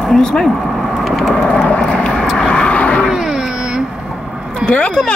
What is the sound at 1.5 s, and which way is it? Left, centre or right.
Vehicle, left.